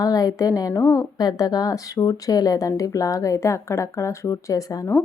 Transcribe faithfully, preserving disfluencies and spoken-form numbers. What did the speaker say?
అయితే నేను పెద్దగా షూట్ చేయలేదండి, బ్లాగ్ అయితే అక్కడక్కడ షూట్ చేశాను.